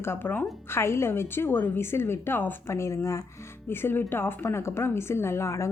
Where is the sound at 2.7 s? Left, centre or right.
Left.